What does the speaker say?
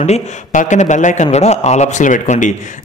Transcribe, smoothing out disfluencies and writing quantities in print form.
పక్కన bell icon కూడా all ఆప్షన్లో పెట్టుకోండి.